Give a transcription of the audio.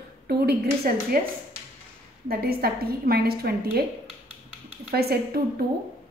2 degrees Celsius, that is 30 minus 28. If I set to 2,